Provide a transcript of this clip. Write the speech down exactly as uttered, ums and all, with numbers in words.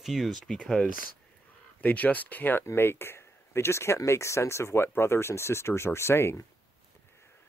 Confused because they just can't make they just can't make sense of what brothers and sisters are saying.